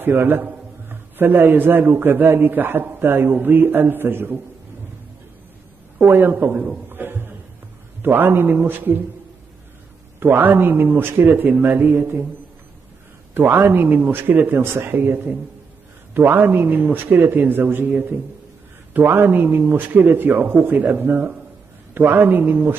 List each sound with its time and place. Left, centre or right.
0.0 s a man's voice: right
6.0 s a man's voice: right
6.9 s a sound: right
8.0 s a man's voice: right
10.2 s a man's voice: right
13.3 s a man's voice: right
16.2 s a man's voice: right
19.0 s a man's voice: right